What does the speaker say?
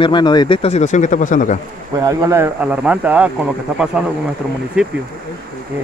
Mi hermano, de esta situación que está pasando acá. Pues algo alarmante con lo que está pasando con nuestro municipio.